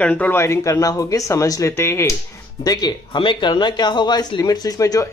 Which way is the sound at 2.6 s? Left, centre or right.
Left.